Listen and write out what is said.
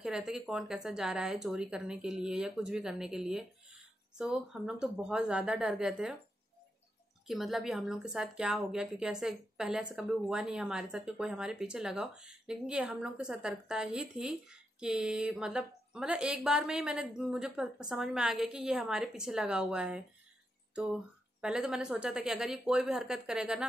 रहते कि कौन कैसा जा रहा है चोरी करने के लिए या कुछ भी करने के लिए। सो हम लोग तो बहुत ज़्यादा डर गए थे कि मतलब ये हम लोग के साथ क्या हो गया, क्योंकि ऐसे पहले ऐसा कभी हुआ नहीं है हमारे साथ कि कोई हमारे पीछे लगा हो। लेकिन ये हम लोग की सतर्कता ही थी कि मतलब एक बार में ही मुझे समझ में आ गया कि ये हमारे पीछे लगा हुआ है। तो पहले तो मैंने सोचा था कि अगर ये कोई भी हरकत करेगा ना।